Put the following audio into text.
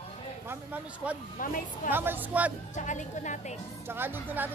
Mami Squad. Mamay Squad. Mama Squad. Tsaka Lingko natin. Tsaka lingko natin.